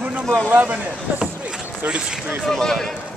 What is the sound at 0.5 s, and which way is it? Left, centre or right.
Speech, right.